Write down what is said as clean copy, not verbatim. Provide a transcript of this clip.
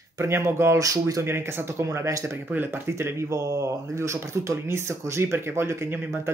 Prendiamo gol subito, mi ero incazzato come una bestia perché poi le partite le vivo soprattutto all'inizio così, perché voglio che andiamo in vantaggio.